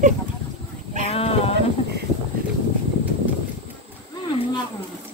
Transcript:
Yeah.